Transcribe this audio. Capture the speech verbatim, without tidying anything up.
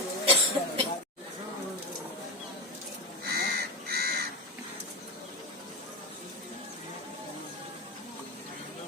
(no speech)